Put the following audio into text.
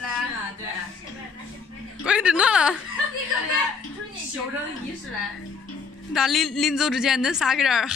啊，对。关系真多了。修整仪式嘞。那临走之前，恁仨搁这儿。